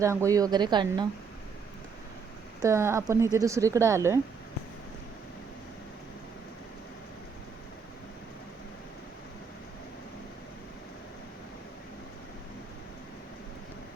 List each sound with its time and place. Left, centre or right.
0.0 s speech: centre
2.6 s speech: centre